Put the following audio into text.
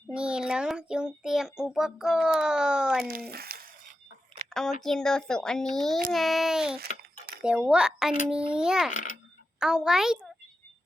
นี่แล้วน้องจุงเตรียมอุปกรณ์ เอามากินโดสุอันนี้ไง แต่ว่าอันนี้ เอาไว้